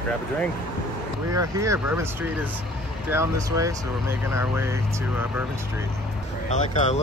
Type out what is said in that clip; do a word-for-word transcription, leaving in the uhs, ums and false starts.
Grab a drink. We are here. Bourbon Street is down this way, so we're making our way to uh, Bourbon Street. I like how it